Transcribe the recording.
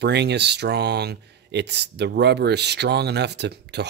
Spring is strong. The rubber is strong enough to